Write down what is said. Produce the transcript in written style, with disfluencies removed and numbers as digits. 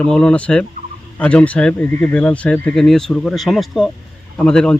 মৌলানা সাহেব, আজম সাহেব, এদিকে বেলাল সাহেব থেকে নিয়ে শুরু করে সমস্ত আমাদের।